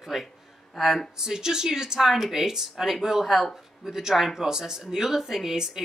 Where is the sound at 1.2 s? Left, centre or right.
Centre.